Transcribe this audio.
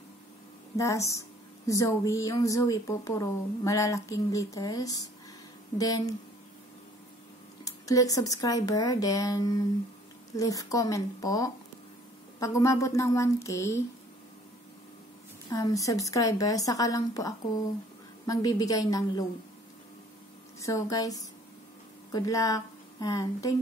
Dash Zoe. Yung Zoe po, puro malalaking letters. Then, click subscriber, then leave comment po. Pag umabot ng 1K subscriber, saka lang po ako magbibigay ng load. So guys, good luck and thank